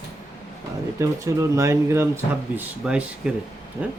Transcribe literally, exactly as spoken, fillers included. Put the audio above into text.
আর এটা হচ্ছে হলো নাইন গ্রাম ছাব্বিশ, বাইশ ক্যারেট, হ্যাঁ।